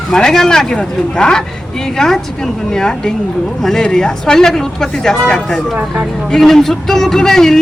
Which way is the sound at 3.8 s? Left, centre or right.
Centre.